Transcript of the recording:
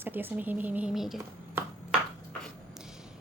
কাটি আছে মিহি মিহি মিহি মিহিকৈ।